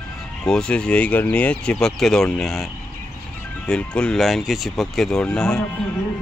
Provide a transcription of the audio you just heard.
कोशिश यही करनी है, चिपक के दौड़ना है, बिल्कुल लाइन के चिपक के दौड़ना है।